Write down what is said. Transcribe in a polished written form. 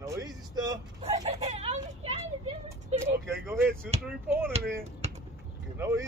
No easy stuff. I was trying to do it. Okay, go ahead. 2 3-pointer then. Okay, no easy.